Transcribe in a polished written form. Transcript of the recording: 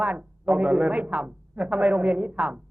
านโรงเรียนอื่นไม่ทำทำไมโรงเรียนนี้ทำ